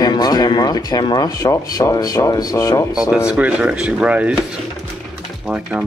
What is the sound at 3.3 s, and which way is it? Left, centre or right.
Speech, centre.